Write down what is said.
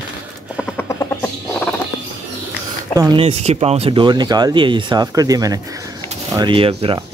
तो हमने इसके पाँव से डोर निकाल दिया, ये साफ़ कर दिया मैंने, और ये अब ज़रा।